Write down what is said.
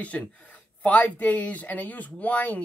5 days, and they use wine.